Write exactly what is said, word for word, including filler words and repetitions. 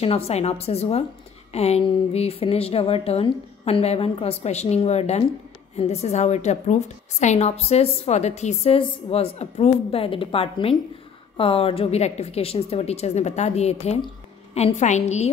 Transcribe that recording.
Of synopsis हुआ and we finished our turn. One by one cross questioning were done and this is how it approved. Synopsis for the thesis was approved by the department और जो भी rectifications थे वो teachers ने बता दिए थे। And finally.